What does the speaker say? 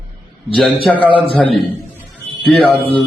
ज्यांच्या काळात झाली ती आज.